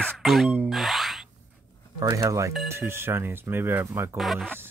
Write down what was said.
Let's go. I already have like 2 shinies. Maybe my goal is.